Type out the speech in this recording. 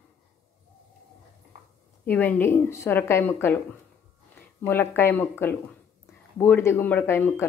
ఇవండి సొరకాయ ముక్కలు, ములక్కాయ ముక్కలు, బూడిద గుమ్మడికాయ ముక్కలు.